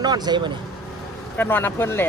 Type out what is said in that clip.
นอนไสบ่นี่ ก็นอนนำเพิ่นแหล